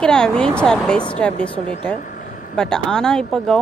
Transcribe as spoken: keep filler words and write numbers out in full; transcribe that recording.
Wheel chair best அப்படி சொல்லிட்டு. But ஆனால் இப்போ.